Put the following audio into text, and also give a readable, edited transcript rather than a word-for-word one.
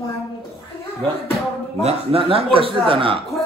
なんかしてたな。これ。